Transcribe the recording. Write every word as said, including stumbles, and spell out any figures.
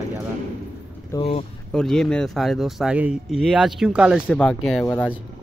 गया था। तो और ये मेरे सारे दोस्त आ गए। ये आज क्यों कॉलेज से भाग के आया हुआ था आज?